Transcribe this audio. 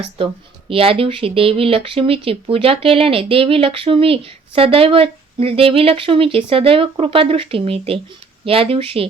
असतो. या दिवशी देवी लक्ष्मीची पूजा केल्याने देवी लक्ष्मीची सदैव कृपादृष्टी मिळते. या दिवशी.